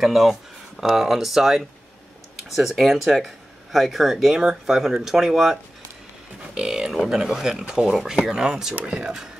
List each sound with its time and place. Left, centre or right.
0.0 s speech: centre
6.6 s speech: centre
8.8 s speech: right